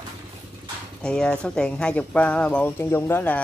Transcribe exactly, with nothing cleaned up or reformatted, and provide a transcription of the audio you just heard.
Thì số tiền hai chục bộ chân dung đó là.